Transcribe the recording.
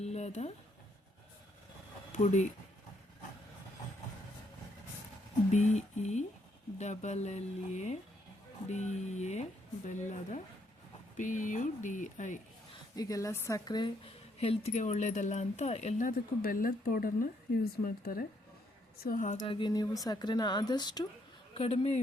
ಬೆಲ್ಲದ ಪುಡಿ, BELLADA, ಬೆಲ್ಲದ PUDI. ಈಗೆಲ್ಲ ಸಕ್ಕರೆ ಹೆಲ್ತ್ಗೆ ಒಳ್ಳೆಯದಲ್ಲ ಅಂತ ಎಲ್ಲದಕ್ಕೂ ಬೆಲ್ಲದ ಪೌಡರ್ನ ಯೂಸ್ ಮಾಡ್ತಾರೆ. ಸೊ ಹಾಗಾಗಿ ನೀವು ಸಕ್ಕರೆನ ಆದಷ್ಟು ಕಡಿಮೆ.